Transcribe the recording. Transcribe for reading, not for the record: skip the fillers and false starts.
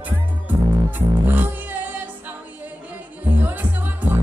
Oh yes, oh yeah, yeah, yeah. You wanna say one more?